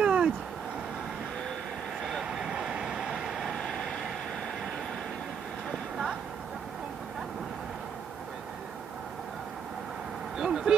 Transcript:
Он.